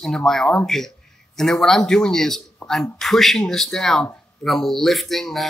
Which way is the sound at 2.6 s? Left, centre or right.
Centre.